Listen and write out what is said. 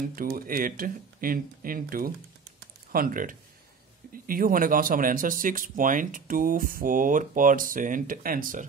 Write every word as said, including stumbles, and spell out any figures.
Two eight in into hundred यो भनेको आउँछ हाम्रो answer six point two four percent answer।